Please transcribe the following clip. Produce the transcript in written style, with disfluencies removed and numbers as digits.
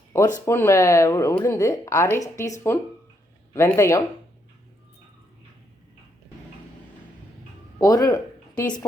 ஒரு ஸ்பூன் உளுந்து, அரை டீஸ்பூன் வெந்தயம், ஒரு டீஸ்பூன்.